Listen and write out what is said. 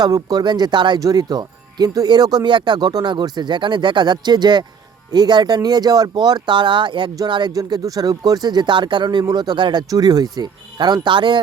দোষারোপ করবেন যে তারাই জড়িত। কিন্তু এরকমই একটা ঘটনা ঘটছে যেখানে দেখা যাচ্ছে যে এই গাড়িটা নিয়ে যাওয়ার পর তারা একজন আরেকজনকে দোষারোপ করছে যে তার কারণেই মূলত গাড়িটা চুরি হয়েছে, কারণ তারে।